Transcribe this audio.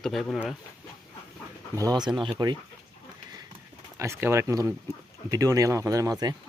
তো ভাই বোনেরা ভালো আছেন আশা করি। আজকে আবার এক নতুন ভিডিও নিয়ে এলাম আপনাদের মাঝে।